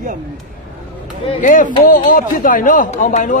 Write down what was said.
ကဲ 4 all ဖြစ်သွားပြီနော်။ အောင်ပိုင်တို့။